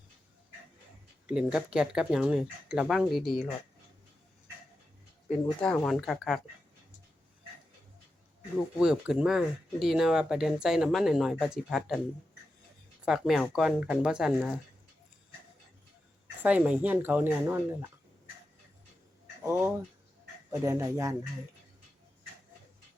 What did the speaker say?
เล่นกับแก๊สกับหยังนี่ระวังดีดีโลด เป็นอุทาหรณ์คักคัก ลุกวืบขึ้นมา ดีนะว่าป้าเดือนใส่น้ำมันน้อยน้อย ว่าสิผัด อั่น ฟักแม้วก่อน คันบ่ซั้นนะ ไฟไหม้เรือนเขาแน่นอนเลยล่ะ โอ๊ย ป้าเดือนละย้านให้